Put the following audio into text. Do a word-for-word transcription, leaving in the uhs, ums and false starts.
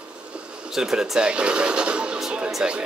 Should have put attack there, right? Should have put attack there.